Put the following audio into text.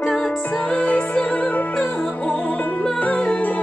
At sa isang taong mahal mo.